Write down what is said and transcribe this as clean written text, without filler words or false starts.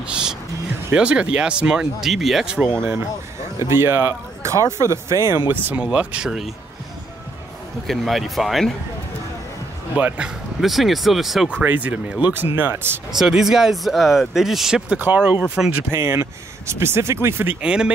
We also got the Aston Martin DBX rolling in. The car for the fam with some luxury. Looking mighty fine. But this thing is still just so crazy to me. It looks nuts. So these guys, they just shipped the car over from Japan specifically for the Anime.